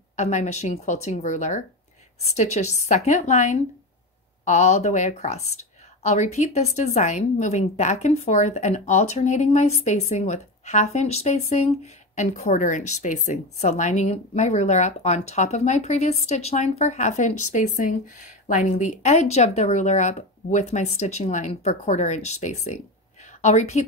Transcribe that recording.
Of my machine quilting ruler, stitch a second line all the way across. I'll repeat this design, moving back and forth and alternating my spacing with half-inch spacing and quarter-inch spacing. So lining my ruler up on top of my previous stitch line for half-inch spacing, lining the edge of the ruler up with my stitching line for quarter-inch spacing. I'll repeat